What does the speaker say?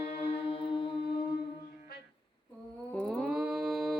ఓం.